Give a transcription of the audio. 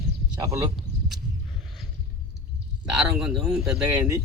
చేపలు దారం కొంచెం పెద్దగా అయింది.